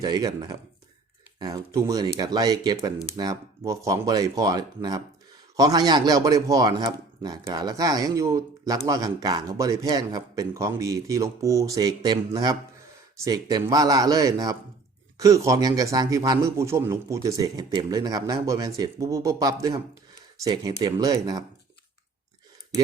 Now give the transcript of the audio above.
ใจกันนะครับ ทุกมือนี่ก็ไล่เก็บกันนะครับว่าของบ่ได้พอนะครับ ของหายากแล้วบ่ได้พอนะครับนะก็ราคายังอยู่หลักร้อยกลางๆครับบ่ได้แพงครับเป็นของดีที่หลวงปู่เสกเต็มนะครับ เสกเต็มว่าละเลยนะครับ คือของหยังกระสร้างที่ผ่านมือผู้ชมหลวงปู่จะเสกให้เต็มเลยนะครับนะบ่แม่นเสกปุ๊บปุ๊บปั๊บปั๊บด้วยครับเสกให้เต็มเลยนะครับ